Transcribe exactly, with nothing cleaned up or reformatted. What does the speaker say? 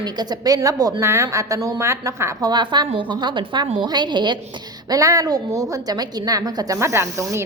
นี่ก็จะเป็นระบบน้ำอัตโนมัติเนาะค่ะเพราะว่าฟาร์มหมูของเราเป็นฟาร์มหมูไฮเทค เวลาลูกหมูเพิ่นจะมากินน้ำเพิ่นก็จะมาดันตรงนี้